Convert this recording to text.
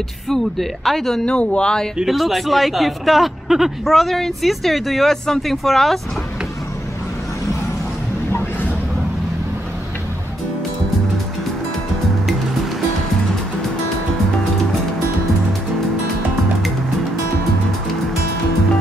Food. I don't know why. It looks like iftar. Brother and sister, do you have something for us?